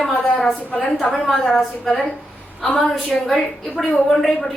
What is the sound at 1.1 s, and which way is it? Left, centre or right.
Speech, centre.